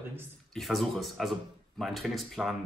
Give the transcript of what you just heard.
Ich versuche es. Also mein Trainingsplan